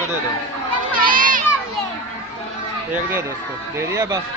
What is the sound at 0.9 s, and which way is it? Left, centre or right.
Crowd, right.